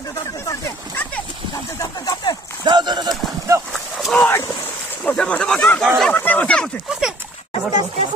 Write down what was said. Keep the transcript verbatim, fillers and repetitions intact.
দাও দাও দাও দাও। বসে বসে বসে বসে বসে। আস্তে আস্তে।